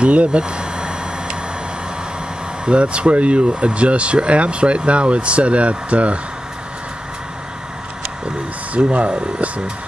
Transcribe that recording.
Limit. That's where you adjust your amps. Right now it's set at, let me zoom out of this thing.